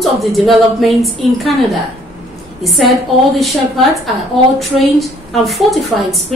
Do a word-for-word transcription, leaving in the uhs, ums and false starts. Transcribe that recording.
Of the development in Canada. He said all the shepherds are all trained and fortified.